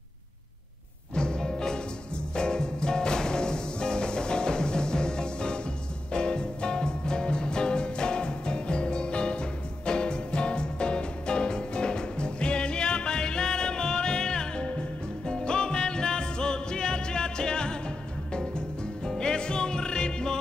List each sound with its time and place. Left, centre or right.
1.1 s music: left